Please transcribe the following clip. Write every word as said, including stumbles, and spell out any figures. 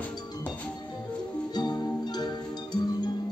(no speech)